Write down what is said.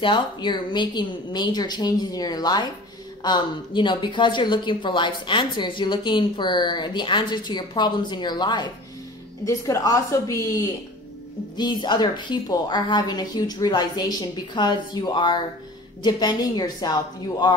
You're making major changes in your life. You know, because you're looking for life's answers, you're looking for the answers to your problems in your life. This could also be these other people are having a huge realization because you are defending yourself. You